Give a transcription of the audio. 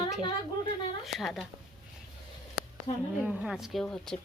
সাদা। আজকেও হচ্ছে।